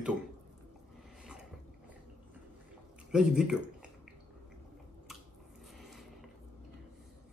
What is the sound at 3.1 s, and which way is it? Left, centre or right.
Speech, centre.